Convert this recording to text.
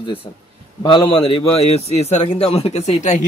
ভালো মানের। এছাড়া কিন্তু আমাদের কাছে এটা।